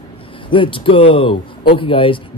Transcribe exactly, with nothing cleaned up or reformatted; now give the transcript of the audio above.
Let's go. Okay guys.